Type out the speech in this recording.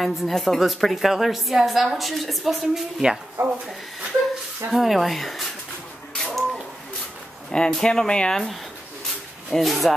And has all those pretty colors. Yeah, is that what you're supposed to mean? Yeah. Oh, okay. Oh, anyway. And Candleman is